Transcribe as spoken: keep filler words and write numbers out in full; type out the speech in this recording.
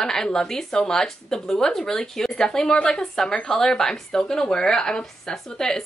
I love these so much. The blue one's really cute. It's definitely more of like a summer color, but I'm still gonna wear it. I'm obsessed with it. It's